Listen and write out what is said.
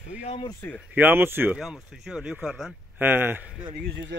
Su yağmur suyu. Yağmur suyu. Yağmur suyu şöyle yukarıdan. He. Böyle 100-150.